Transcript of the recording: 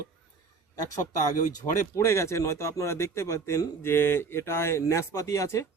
এক সপ্তাহ আগে ওই ঝড়ে পড়ে গেছে, নয়তো আপনারা দেখতে পাতেন যে এটা ন্যাসপাতি আছে।